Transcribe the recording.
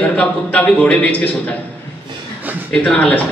घर का कुत्ता भी घोड़े बेच के सोता है, इतना आलस है।